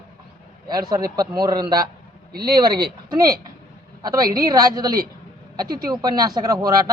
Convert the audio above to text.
2023ರಿಂದ ಇಲ್ಲಿಯವರೆಗೆ ಅಥವಾ ಇಡೀ ರಾಜ್ಯದಲ್ಲಿ ಅತಿಥಿ ಉಪನ್ಯಾಸಕರ ಹೋರಾಟ.